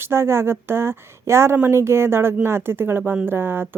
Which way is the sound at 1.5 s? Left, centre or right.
Right.